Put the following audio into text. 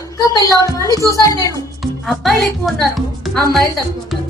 ఇంకా పెళ్ళవని వాళ్ళని చూశాను నేను. అబ్బాయిలు ఎక్కువ ఉన్నారు, అమ్మాయిలు తక్కువ ఉన్నారు.